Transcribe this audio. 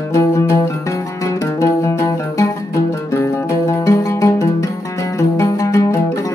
(no speech)